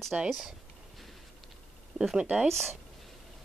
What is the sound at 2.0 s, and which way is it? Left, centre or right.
Speech, centre.